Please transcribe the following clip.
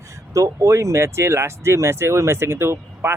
তো ওই ম্যাচে লাস্ট যে ম্যাচে, ওই ম্যাচে কিন্তু 5